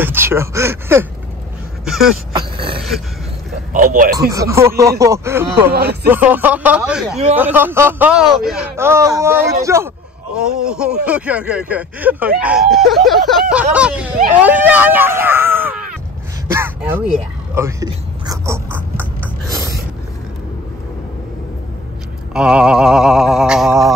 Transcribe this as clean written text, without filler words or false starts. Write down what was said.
Chill. Oh boy. See some speed. Oh, yeah. You want to see some? Oh, yeah. Oh, whoa, jump. Oh, okay. Oh, yeah, yeah, yeah. Oh, yeah. Oh, yeah.